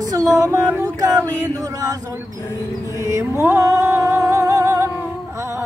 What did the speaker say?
Зломану калину разом піднімо.